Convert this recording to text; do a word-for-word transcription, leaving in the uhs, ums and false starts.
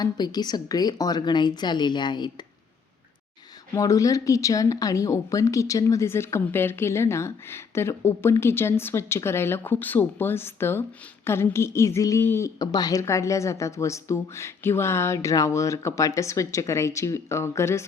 छानपैकी सगळे ऑर्गनाईज झालेले आहेत. मॉड्युलर किचन आणि ओपन किचनमध्ये जर कम्पेअर केलं ना, तर ओपन किचन स्वच्छ करायला खूप सोपं असतं, कारण की इझिली बाहेर काढल्या जातात वस्तू किंवा ड्रावर, कपाटं स्वच्छ करायची गरज.